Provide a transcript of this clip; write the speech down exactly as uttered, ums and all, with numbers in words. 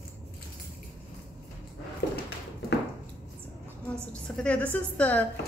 So closet just over there. This is the